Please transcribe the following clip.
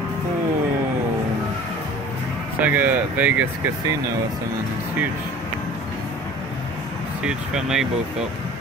Ooh. It's like a Vegas casino or something. It's huge. It's huge for Mablethorpe.